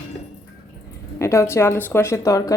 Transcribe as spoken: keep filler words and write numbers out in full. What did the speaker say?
এটা হচ্ছে আলু স্কোয়াশের তরকারি।